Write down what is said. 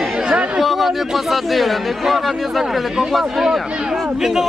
Нікого не посадили, нікого не закрили, кого звільняли.